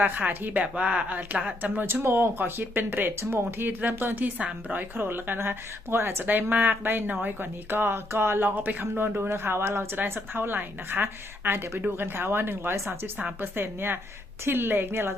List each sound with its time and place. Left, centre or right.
0.0 s speech: right
1.9 s speech: right